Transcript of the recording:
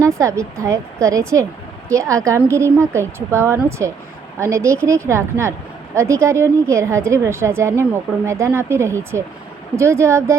સાબિત કરે છે કે આ કામગીરીમાં કંઈક છુપાવાનું છે અને દેખરેખ રાખનાર અધિકારીઓની ગેરહાજરી ભ્રષ્ટાચારને મોકળું મેદાન આપી રહી છે. જો જવાબદાર.